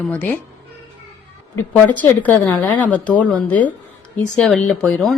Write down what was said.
போதே இப்படி புடச்சி எடுக்கிறதுனால நம்ம தோல் வந்து ஈஸியாக வெளியில் போயிடும்.